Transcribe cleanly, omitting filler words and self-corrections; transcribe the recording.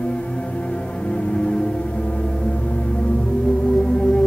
(no speech)